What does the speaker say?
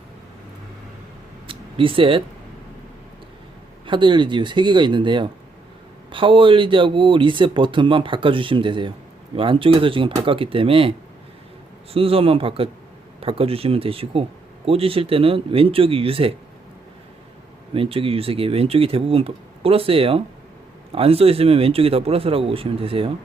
리셋, 하드 LED 3개가 있는데요. 파워 LED하고 리셋 버튼만 바꿔주시면 되세요. 이 안쪽에서 지금 바꿨기 때문에 순서만 바꿔주시면 되시고, 꽂으실 때는 왼쪽이 유색, 왼쪽이 유색이에요. 왼쪽이 대부분 플러스예요. 안 써 있으면 왼쪽이 다 플러스라고 보시면 되세요.